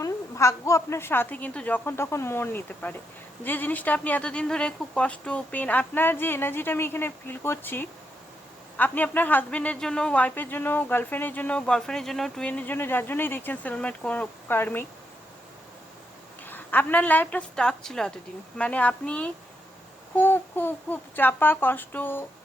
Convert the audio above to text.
ভাগ্য আপনার সাথে কিন্তু যখন তখন মোড় নিতে পারে। যে জিনিসটা আপনি এতদিন ধরে খুব কষ্ট, পেন, আপনার যে এনার্জিটা আমি এখানে ফিল করছি, আপনি আপনার হাজবেন্ডের জন্য, ওয়াইফের জন্য, গার্লফ্রেন্ডের জন্য, বয়ফ্রেন্ডের জন্য, টুইনের জন্য, যার জন্যই দেখছেন সোলমেট, কার্মিক, আপনার লাইফটা স্টাক ছিল এতদিন। মানে আপনি খুব খুব খুব চাপা কষ্ট।